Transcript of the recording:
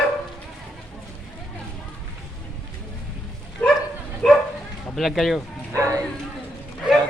Pa-vlog kayo. Shout